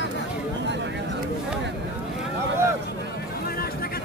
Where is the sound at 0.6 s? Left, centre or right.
Right.